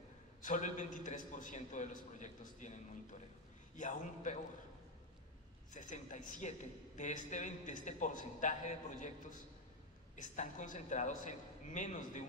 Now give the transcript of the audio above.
Solo el 23% de los proyectos tienen monitoreo. Y aún peor, 67 de este porcentaje de proyectos están concentrados en menos de un